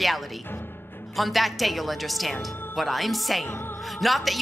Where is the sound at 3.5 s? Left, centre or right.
Left.